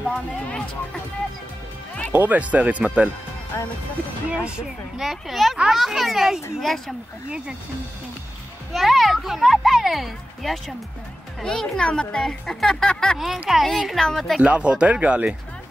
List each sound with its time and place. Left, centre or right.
0.0 s speech: centre
2.1 s speech: right
4.3 s speech: centre
5.0 s a child's voice: centre
7.2 s speech: centre
8.7 s a child's voice: centre
11.4 s speech: centre
13.2 s a child's voice: centre
14.4 s speech: centre